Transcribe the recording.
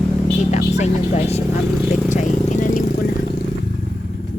Kita ko sa inyo guys yung aming pechay. Tinanim ko na.